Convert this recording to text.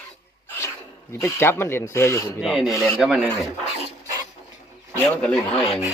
สิไปจับมันเล่นเสืออยู่พุ่นพี่น้อง นี่เล่นกับมันนี่ เดี๋ยวมันก็ลื่นเขาเอง